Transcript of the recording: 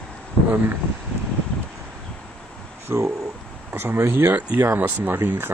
So, was haben wir hier? Hier haben wir es, Marienkrans.